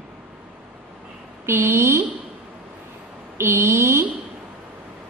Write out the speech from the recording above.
P E.